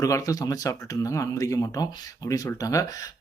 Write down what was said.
ஒரு காலத்தில் சமைச்சு சாப்பிட்டுட்டு இருந்தாங்க, அனுமதிக்க மாட்டோம் அப்படின்னு சொல்லிட்டாங்க.